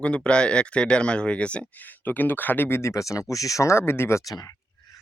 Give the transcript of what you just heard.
কিন্তু প্রায় 1 থেকে 1.5 মাস হয়ে গেছে, তো কিন্তু খাঁটি বৃদ্ধি পাচ্ছে না, কুশির সংখ্যা বৃদ্ধি পাচ্ছে না।